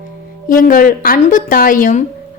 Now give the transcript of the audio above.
எங்கள் அன்பு தாயும்.